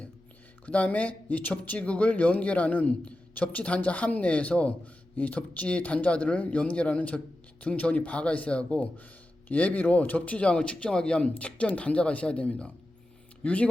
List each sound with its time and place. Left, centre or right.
0.6 s speech: left
10.2 s speech: left